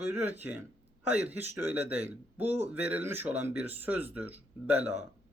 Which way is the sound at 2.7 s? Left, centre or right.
Centre.